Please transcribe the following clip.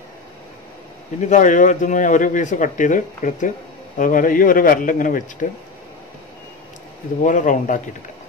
ഇനി ഇതാ ഇതൊന്ന് ഒരു പീസ് കട്ട് ചെയ്ത് എടുത്ത് അതുപോലെ ഈ ഒരു വിരലിങ്ങനെ വെച്ചിട്ട് ഇതുപോലെ റൗണ്ടാക്കി എടുക്കുക.